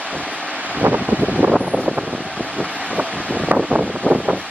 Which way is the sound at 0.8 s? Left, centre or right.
Right.